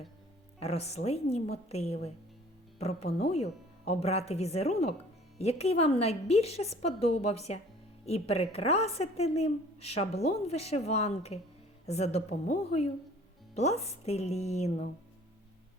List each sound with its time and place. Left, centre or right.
0.6 s a woman's voice: left